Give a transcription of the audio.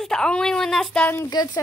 Is the only one that's done good so